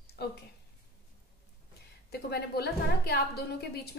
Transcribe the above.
Okay, देखो मैंने बोला था ना कि आप दोनों के बीच में।